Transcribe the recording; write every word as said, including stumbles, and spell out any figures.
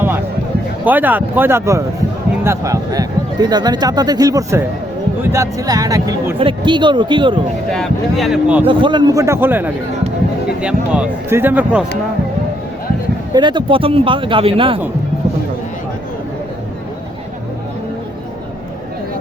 কয় দাঁত? কয় দাঁত বয়স? তিন দাঁত হয়, হ্যাঁ। তিন দাঁত মানে চার দাঁতে খিল পড়ছে। দুই দাঁত ছিল, একটা খিল পড়ছে। এটা কি গরু? কি গরু? এটা ফ্রিজিয়ানের ক্রস। এটা খোলেন, মুখটা খোলেন আগে। Friesian cross. ফ্রিজিয়ানের ক্রস না? এটা তো প্রথম বা- গাভিন না? প্রথম গাভিন।